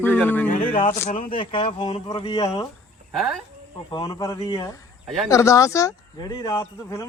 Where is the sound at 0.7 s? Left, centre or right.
Centre.